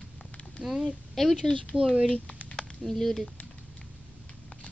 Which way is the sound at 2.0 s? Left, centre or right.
Left.